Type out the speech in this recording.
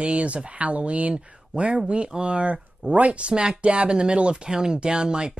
Days of Halloween, where we are right smack dab in the middle of counting down my